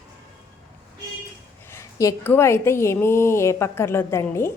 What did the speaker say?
ఎక్కువ అయితే ఏమీ ఏపక్కర్లొద్దండి.